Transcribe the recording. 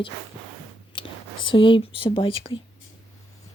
Своєю собачкою.